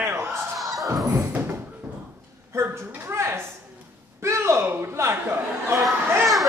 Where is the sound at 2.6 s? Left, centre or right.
Right.